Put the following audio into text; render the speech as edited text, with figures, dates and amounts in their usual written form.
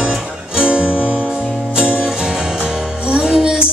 I miss.